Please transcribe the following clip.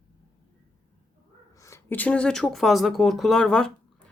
İçinizde çok fazla korkular var.